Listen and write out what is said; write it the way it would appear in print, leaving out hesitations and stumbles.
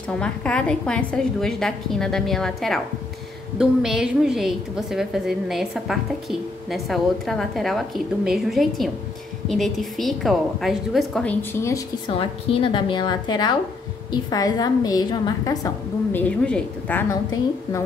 Estão marcadas e com essas duas da quina da minha lateral. Do mesmo jeito, você vai fazer nessa parte aqui, nessa outra lateral aqui, do mesmo jeitinho. Identifica, ó, as duas correntinhas que são a quina da minha lateral e faz a mesma marcação, do mesmo jeito, tá? Não